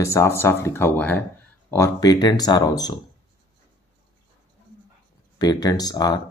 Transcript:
साफ साफ लिखा हुआ है, और patents are